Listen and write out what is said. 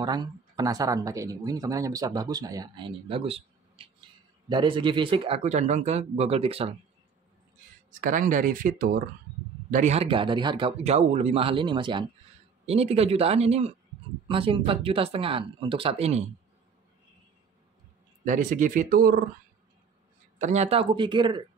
Orang penasaran pakai ini. Ini kameranya besar, bagus nggak ya? Nah, ini bagus. Dari segi fisik aku condong ke Google Pixel. Sekarang dari fitur, dari harga jauh lebih mahal ini Mas Ian. Ini 3 jutaan, ini masih 4 juta setengahan untuk saat ini. Dari segi fitur, ternyata aku pikir